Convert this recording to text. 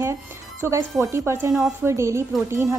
है। So guys 40% of daily protein.